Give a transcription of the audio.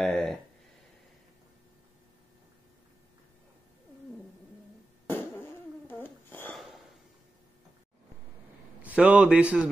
So this has